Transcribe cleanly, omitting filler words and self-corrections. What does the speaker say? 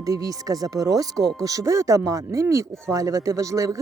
Війська Запорозького кошовий отаман не міг ухвалювати важливих